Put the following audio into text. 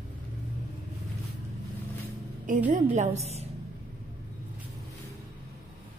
இது ப்ளவுஸ்.